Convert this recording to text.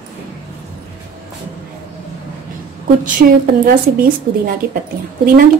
कुछ 15 से 20 पुदीना की पत्तियां। पुदीना की